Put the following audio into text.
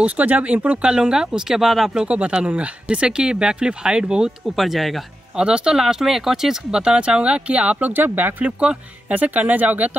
उसको जब इम्प्रूव कर लूँगा उसके बाद आप लोगों को बता दूंगा, जिससे कि back flip height बहुत ऊपर जाएगा। और दोस्तों लास्ट में एक और चीज़ बताना चाहूँगा कि आप लोग जब बैक फ्लिप को ऐसे करने जाओगे तो